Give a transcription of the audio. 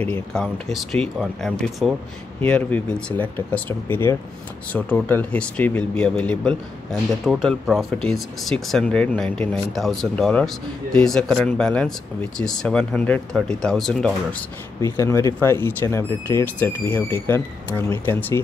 Trading account history on MT4. Here we will select a custom period, so total history will be available and the total profit is $699,000. There is a current balance which is $730,000. We can verify each and every trades that we have taken and we can see